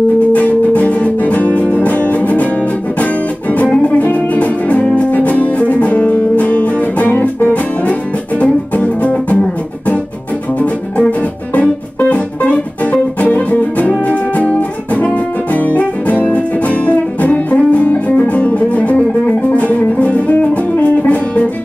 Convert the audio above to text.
(no speech)